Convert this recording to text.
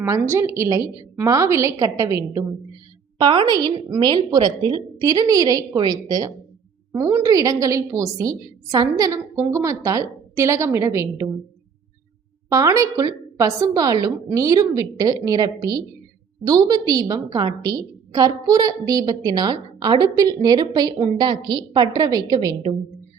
மஞ்சள் இலை மாவிலை கட்ட வேண்டும். பானையின் மேல்புறத்தில் திருநீரை குழைத்து 3 இடங்களில் பூசி சந்தனம் குங்குமத்தால் திலகமிட வேண்டும். பானைக்குள் பசும்பாலும் நீரும் விட்டு நிரப்பி தூப தீபம் காட்டி கற்பூர தீபத்தினால் அடுப்பில் நெருப்பை உண்டாக்கி பற்ற வைக்க வேண்டும்.